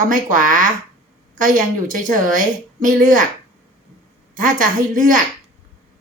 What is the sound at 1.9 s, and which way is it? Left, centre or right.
A woman's voice, right.